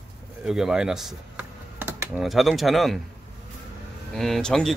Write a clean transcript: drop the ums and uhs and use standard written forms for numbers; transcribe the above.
여기 마이너스. 자동차는 전기.